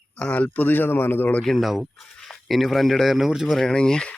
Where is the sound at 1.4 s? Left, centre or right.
Centre.